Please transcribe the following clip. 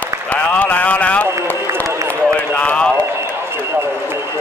来哦，来哦，来哦，会拿。